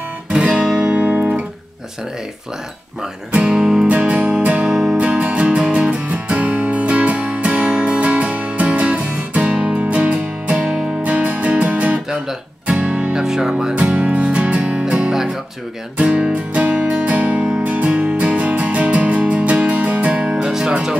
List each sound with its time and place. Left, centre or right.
0.3 s guitar: right
3.3 s speech: right
3.5 s speech: centre
3.9 s music: right
10.6 s music: centre
11.0 s music: right
12.1 s guitar: centre
12.7 s music: right
13.2 s speech: centre
13.7 s music: centre